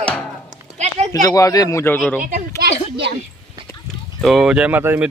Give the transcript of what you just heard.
તું ચકુ આવજે, હું જાઉં તો રહું. તો જય માતાજી.